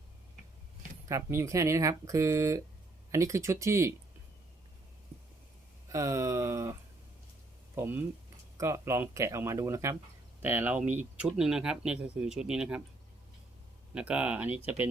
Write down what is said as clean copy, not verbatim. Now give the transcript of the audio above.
ครับมีอยู่แค่นี้นะครับ คืออันนี้คือชุดที่ ผมก็ลองแกะออกมาดูนะครับ แต่เรามีอีกชุดหนึ่งนะครับนี่ก็คือชุดนี้นะครับ แล้วก็อันนี้จะเป็น